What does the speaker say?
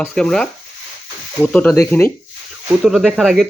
আজকে আমরা উত্তরটা দেখে নিই। উত্তরটা দেখার আগে।